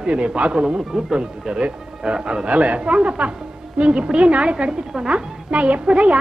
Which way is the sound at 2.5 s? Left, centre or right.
Right.